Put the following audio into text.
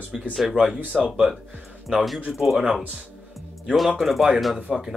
We could say, right, you sell bud. Now you just bought an ounce. You're not going to buy another fucking